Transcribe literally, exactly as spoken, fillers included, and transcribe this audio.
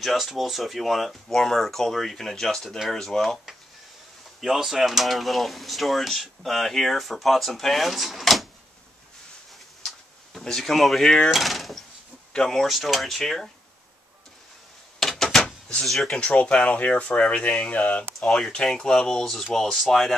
Adjustable, so if you want it warmer or colder, you can adjust it there as well. You also have another little storage uh, here for pots and pans. As you come over here, got more storage here. This is your control panel here for everything, uh, all your tank levels as well as slide